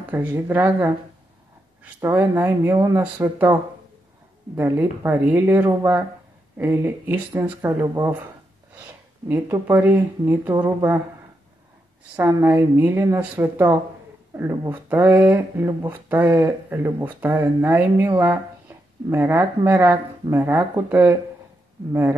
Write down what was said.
Кажи, драга, що е най-мило на свето? Дали пари или руба, или истинска любов? Нито пари, нито руба са най-мили на свето. Любовта е, любовта е, любовта е най-мила. Мерак, мерак, меракоте, мерак.